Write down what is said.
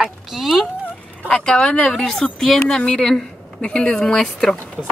Aquí acaban de abrir su tienda, miren. Déjenles muestro.